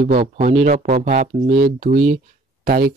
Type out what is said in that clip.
ଫନିର ପ୍ରଭାବ ମେ 2 ତାରିଖ।